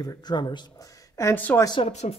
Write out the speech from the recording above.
Drummers. And so I set up some